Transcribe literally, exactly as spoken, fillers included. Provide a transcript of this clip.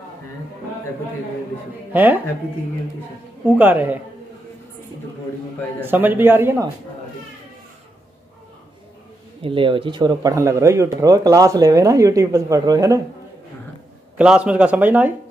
Epithelial tissue. है? Epithelial tissue वो का रहे? जो बॉडी में पाए जाते। समझ भी आ रही है ना? ले आओ जी, छोरो पढ़ने लग रहा हो, यूट्यूब रो क्लास लेवे ना, यूट्यूब पर पढ़ रहे हो, है ना? क्लास में उसका समझ ना आई।